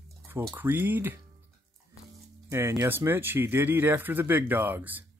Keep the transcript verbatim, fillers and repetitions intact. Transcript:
For Creed. And yes, Mitch, he did eat after the big dogs.